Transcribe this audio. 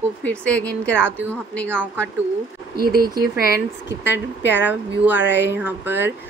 फिर से अगेन कराती हूँ अपने गांव का टूर। ये देखिए फ्रेंड्स, कितना प्यारा व्यू आ रहा है यहाँ पर।